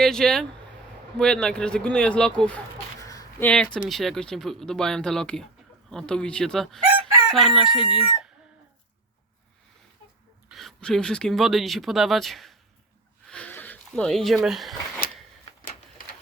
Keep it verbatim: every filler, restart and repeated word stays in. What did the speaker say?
Jedzie, bo jednak rezygnuję z loków. Nie chce mi się jakoś, nie podobają te loki. O, to widzicie, to czarna siedzi. Muszę im wszystkim wody dzisiaj podawać. No idziemy.